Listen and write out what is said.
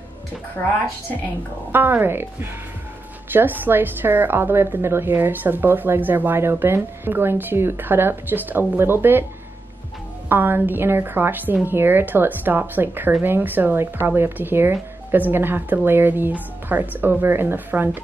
To crotch to ankle. All right, just sliced her all the way up the middle here, so both legs are wide open. I'm going to cut up just a little bit on the inner crotch seam here till it stops like curving, so like probably up to here, because I'm gonna have to layer these parts over in the front.